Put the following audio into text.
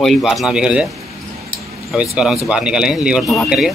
Oil बाहर ना बिखर जाए। अब इसको आराम से बाहर निकालेंगे लीवर दबा करके।